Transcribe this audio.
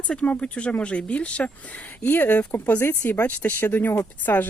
Мабуть, уже може і більше. І в композиції, бачите, ще до нього підсаджені.